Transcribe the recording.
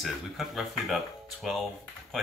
We cut roughly about 12, probably.